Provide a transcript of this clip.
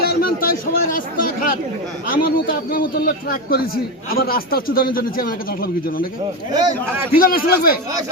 Chairman তাই সবাই রাস্তাঘাট আমার মতো আপনার মতো লোক ট্রাক করেছি, আবার রাস্তা চুদানোর জন্য চেয়ারম্যানের কাছে আসলাম কি জন্য? অনেকে কি জন্য আসা লাগবে?